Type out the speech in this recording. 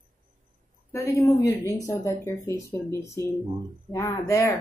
Daddy, you move your drink so that your face will be seen. Yeah, there.